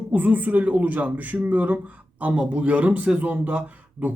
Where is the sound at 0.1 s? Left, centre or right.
Right.